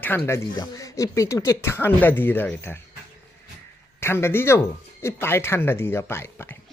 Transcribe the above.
ঠান্ডা দিয়ে দাও, এই পেটুতে ঠান্ডা দিয়ে দাও, এটা ঠান্ডা দিয়ে যাবো, এই পায়ে ঠান্ডা দিয়ে দাও, পায়ে পায়ে।